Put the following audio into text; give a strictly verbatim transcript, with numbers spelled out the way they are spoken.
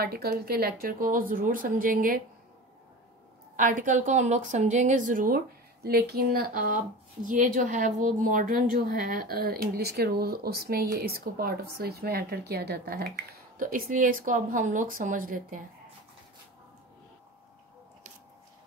Article के lecture को ज़रूर समझेंगे, आर्टिकल को हम लोग समझेंगे ज़रूर, लेकिन आप ये जो है वो मॉडर्न जो है इंग्लिश के रूल उसमें ये इसको part of speech में एंटर किया जाता है, तो इसलिए इसको अब हम लोग समझ लेते हैं।